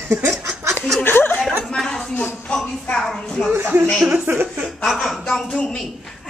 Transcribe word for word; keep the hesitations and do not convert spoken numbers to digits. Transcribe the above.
He went back to my house, he want the police out on his motherfucking ass. Uh-uh, don't do me.